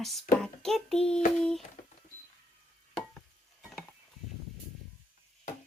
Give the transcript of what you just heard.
Spaghetti.